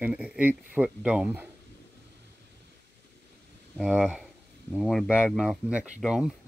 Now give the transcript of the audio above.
An 8-foot dome. I don't want to badmouth NexDome.